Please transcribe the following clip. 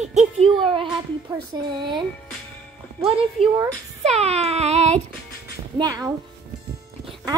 If you are a happy person, what if you are sad? Now, I